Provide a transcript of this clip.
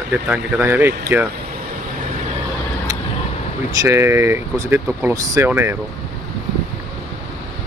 Detta anche Catania Vecchia. Qui c'è il cosiddetto Colosseo Nero.